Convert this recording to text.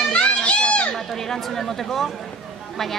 Bigarren atzerapen bat hori erantzun emoteko, baina.